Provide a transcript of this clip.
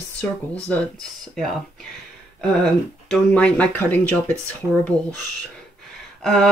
Circles, that's, yeah. Don't mind my cutting job, it's horrible.